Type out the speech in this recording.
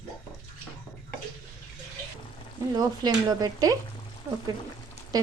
లో ఫ్లేమ్లో పెట్టి ఒక 10.